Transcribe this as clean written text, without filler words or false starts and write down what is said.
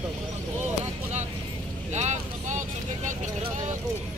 Lahat po, lahat. Lahat,